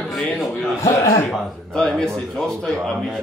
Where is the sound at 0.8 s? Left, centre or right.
Left.